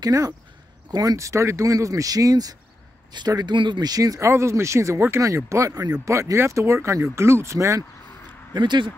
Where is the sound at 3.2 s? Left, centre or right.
Right.